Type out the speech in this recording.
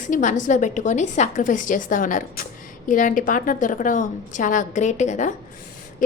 మనసులో పెట్టుకొని సాక్రిఫైస్ చేస్తూ ఉన్నారు. ఇలాంటి పార్ట్నర్ దొరకడం చాలా గ్రేట్ కదా.